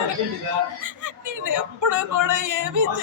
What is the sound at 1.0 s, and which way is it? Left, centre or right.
Speech, right.